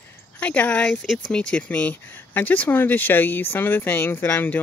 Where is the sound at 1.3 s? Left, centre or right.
Centre.